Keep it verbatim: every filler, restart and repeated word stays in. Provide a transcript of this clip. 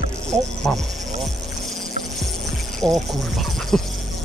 O, mam. O kurwa.